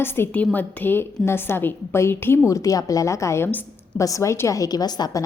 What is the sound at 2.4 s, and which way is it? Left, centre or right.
A woman's voice, left.